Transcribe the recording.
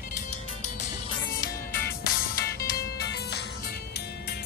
(no speech)